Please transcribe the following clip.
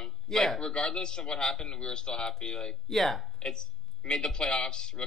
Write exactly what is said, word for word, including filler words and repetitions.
Yeah. Like, regardless of what happened, we were still happy. Like, Yeah. it's made the playoffs.